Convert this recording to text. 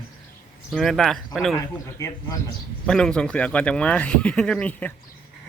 นี่แม่ตา ป้านุ่ง เอามาถ่ายรูปกับเก็บเงินมัน ป้านุ่งส่งเสื้อก่อนจังมา ก็นี่